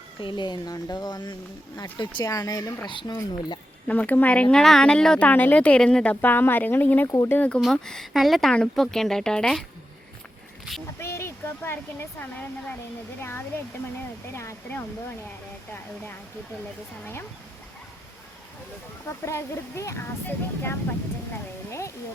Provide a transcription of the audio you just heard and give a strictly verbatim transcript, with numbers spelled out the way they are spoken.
Feel ചെയ്യുന്നുണ്ട്. നട്ടുച്ചയാണേലും പ്രശ്നമൊന്നുമില്ല. നമുക്ക് മരങ്ങളാണല്ലോ തണൽ തരുന്നത്. അപ്പോൾ ആ മരങ്ങളിങ്ങനെ കൂട്ടി നിൽക്കുമ്പോൾ നല്ല തണുപ്പൊക്കെ ഉണ്ട് കേട്ടോ അവിടെ. അപ്പോൾ ഈ ഒരു ഇക്കോ പാർക്കിന്റെ സമയം എന്ന് പറയുന്നത് രാവിലെ എട്ട് മണി തൊട്ട് രാത്രി ഒമ്പത് മണി വരെ കേട്ടോ ഇവിടെ ആക്കിയിട്ടുള്ളത് സമയം. അപ്പോൾ പ്രകൃതി ആസ്വദിക്കാൻ പറ്റുന്നവർ ഈ.